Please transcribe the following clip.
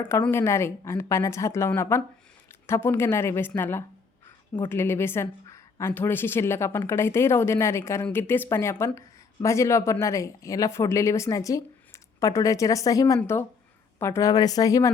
काढून घेणार आहे आणि पाण्याचा हात लावून आपण थापून घेणार आहे बेसनाला, घोटलेले बेसन. आणि थोडीशी शिल्लक आपण कढईतही राहू देणार आहे, कारण की तेच पाणी आपण भाजीला वापरणार आहे. याला फोडलेली बेसनाची पाटोळ्याची रस्साही म्हणतो, पाटोळा रस्साही म्हणतो.